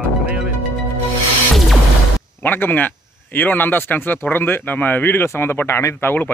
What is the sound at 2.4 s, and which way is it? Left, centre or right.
Speech, left.